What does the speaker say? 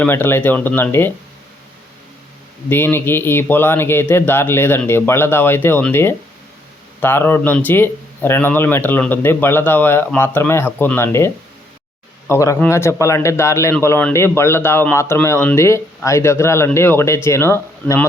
మీటర్లు అయితే ఉంటుందండి. దీనికి ఈ పొలానికి అయితే దారి లేదండి, బళ్ళదావ అయితే ఉంది. తార్ రోడ్ నుంచి 200 మీటర్లు ఉంటుంది. బళ్ళదావ మాత్రమే హక్కు ఉందండి. ఒక రకంగా చెప్పాలంటే దారి లేని పొలం అండి, బళ్ళ దావ మాత్రమే ఉంది. 5 ఎకరాలండి, ఒకటే చేను. నిమ్మ.